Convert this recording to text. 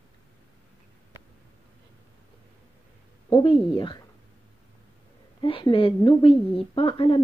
Obéir. Ahmed n'obéit pas à la.